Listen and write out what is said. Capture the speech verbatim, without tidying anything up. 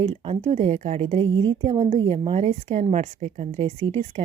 Antyodaya card ಇದ್ದರೆ ಈ ರೀತಿಯ ಒಂದು M R I scan ಮಾಡಿಸ್ಬೇಕಂದ್ರೆ, C T scan.